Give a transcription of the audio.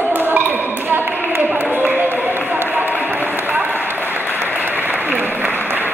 Gratuluję panu serdecznie i zapraszam Państwa.